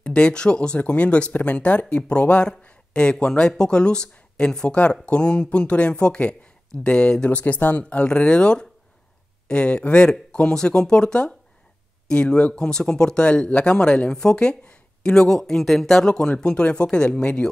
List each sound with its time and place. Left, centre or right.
0.0 s speech: centre